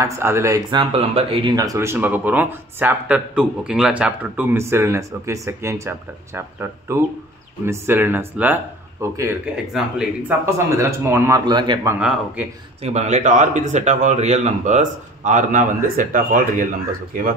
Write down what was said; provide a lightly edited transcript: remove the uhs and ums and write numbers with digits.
அதில் example number 18 solution பார்க்க போகிறோம். சாப்டர் 2, ஓகேங்களா? Chapter 2 miscellaneous. Okay, second chapter, chapter 2 மிஸ்செலினஸில் okay இருக்குது. எக்ஸாம்பிள் 18. சப்போஸ் இதெல்லாம் சும்மா 1 மார்க்கில் தான் கேட்பாங்க. ஓகே, சரி பாருங்க. Let R be the set of all real numbers. ஆர்னா வந்து set of all real numbers, ஓகேவா?